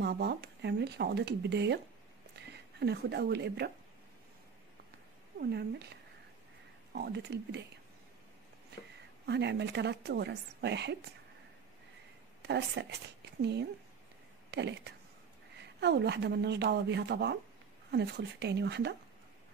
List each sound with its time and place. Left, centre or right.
0.0 s a woman's voice: right
2.8 s a woman's voice: right
5.4 s a woman's voice: right
9.2 s a woman's voice: right
12.4 s a woman's voice: right